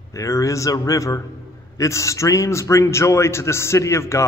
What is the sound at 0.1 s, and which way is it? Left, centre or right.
A man's voice, left.